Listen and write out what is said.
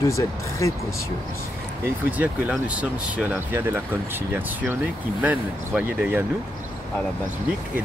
Deux aides très précieuses. Et il faut dire que là, nous sommes sur la Via della Conciliazione qui mène, vous voyez derrière nous, à la basilique. Et